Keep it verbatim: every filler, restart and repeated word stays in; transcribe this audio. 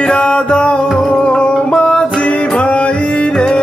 দাও মাঝি ভাই রে।